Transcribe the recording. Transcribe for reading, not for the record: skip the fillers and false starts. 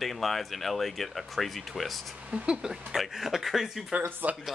Lives in LA get a crazy twist. Like a crazy pair of sunglasses.